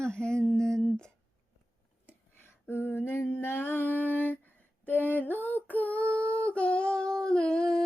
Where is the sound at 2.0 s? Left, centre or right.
Left.